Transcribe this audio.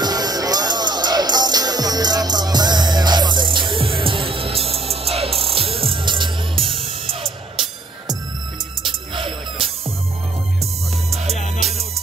Yeah, no, I know.